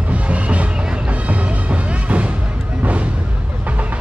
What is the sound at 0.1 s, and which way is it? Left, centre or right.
Music, right.